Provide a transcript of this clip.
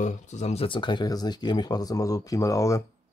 Zusammensetzung kann ich euch jetzt nicht geben, ich mache das immer so Pi mal Auge.